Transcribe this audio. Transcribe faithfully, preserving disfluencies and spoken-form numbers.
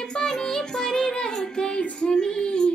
पनि परिरहेकै छ नि।